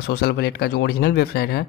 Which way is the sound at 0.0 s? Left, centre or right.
Left.